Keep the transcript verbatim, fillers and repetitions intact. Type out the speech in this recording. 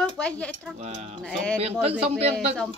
វែងនិយាយត្រង់ បាទសុំពីងទឹកសុំពីងទឹក។